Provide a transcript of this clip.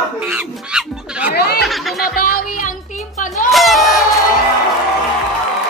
Alright, bumabawi ang Team Panoy!